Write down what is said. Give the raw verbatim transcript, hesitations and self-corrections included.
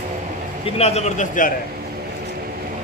कितना ज़बरदस्त जा रहा है।